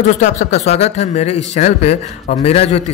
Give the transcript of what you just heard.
दोस्तों, आप सबका स्वागत है मेरे इस चैनल पे। और मेरा जो